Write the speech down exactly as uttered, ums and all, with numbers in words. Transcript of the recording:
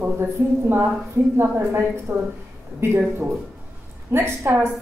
For the Flint Flint Knapper make tool bigger tool. Next.